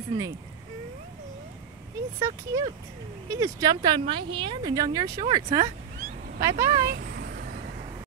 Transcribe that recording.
Isn't he? He's so cute. He just jumped on my hand and on your shorts, huh? Bye-bye.